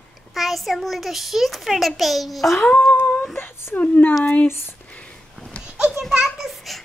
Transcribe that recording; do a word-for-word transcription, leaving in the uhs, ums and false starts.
Buy some little shoes for the baby. Oh, that's so nice. It's about this.